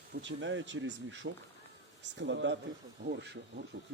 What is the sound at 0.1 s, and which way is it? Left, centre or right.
Speech, right.